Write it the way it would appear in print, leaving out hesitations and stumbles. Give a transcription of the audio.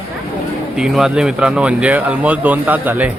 3 वाजले मित्रांनो, म्हणजे ऑलमोस्ट 2 तास झाले.